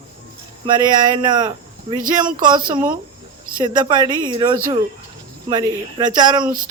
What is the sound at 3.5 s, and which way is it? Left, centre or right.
A man's voice, centre.